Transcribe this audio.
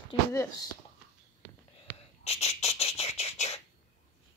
Do this.